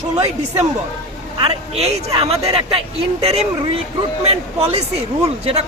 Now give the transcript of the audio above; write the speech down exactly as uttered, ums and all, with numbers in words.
ষোলোই ডিসেম্বর। আর এই যে আমাদের একটা interim recruitment policy rule যেটা।